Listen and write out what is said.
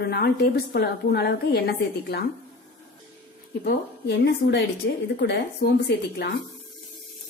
4 table spoon அளவுக்கு எண்ணெய் சேர்த்திக்கலாம். இப்போ எண்ணெய் சூடாயிடுச்சு. இது கூட சோம்பு சேர்த்திக்கலாம்.